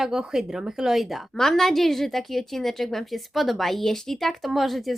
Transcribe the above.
Hydromychloida. Mam nadzieję, że taki odcineczek Wam się spodoba i jeśli tak, to możecie